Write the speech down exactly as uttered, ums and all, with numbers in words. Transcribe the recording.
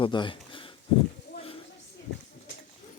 Складай.